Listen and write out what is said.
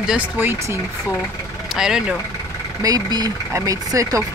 Just waiting for, I don't know, maybe I may set off.